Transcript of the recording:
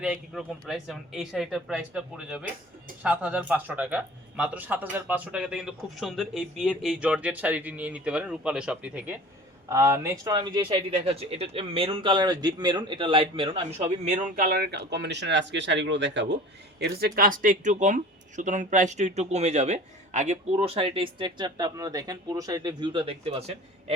এক এক রকম প্রাইস। যেমন এই শাড়িটার প্রাইসটা পড়ে যাবে ৭,৫০০ টাকা। মাত্র ৭,৫০০ টাকাতে কিন্তু খুব সুন্দর এই বিয়ের এই জর্জেট শাড়িটি নিয়ে নিতে পারেন রূপালী শপটি থেকে। আর নেক্সট আমি যে শাড়িটি দেখাচ্ছি, এটা maroon colour, deep maroon, এটা লাইট মেরুন। আমি সবই মেরুন কালারের কম্বিনেশনের আজকে শাড়িগুলো দেখাবো। এটা হচ্ছে কাজটা একটু কম, সুতরাং প্রাইসটা একটু কমে যাবে। আগে পুরো শাড়িটা স্ট্রাকচারটা আপনারা দেখেন, পুরো শাড়িটার ভিউটা দেখতে পাচ্ছেন।